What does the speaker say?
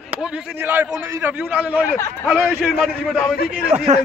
Und wir sind hier live und interviewen alle Leute. Hallöchen, meine liebe Dame, wie geht es Ihnen?